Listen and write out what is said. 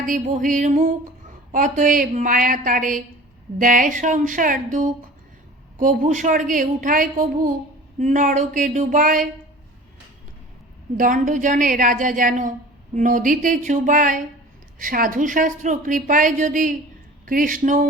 বহির্মুখ, অতএব মায়া তারে দেয় সংসার দুঃখ। কভু স্বর্গে উঠায় কভু নরকে ডুবায়, দণ্ডজনে রাজা যেন নদীতে চুবায়। সাধুশাস্ত্র কৃপায় যদি কৃষ্ণ।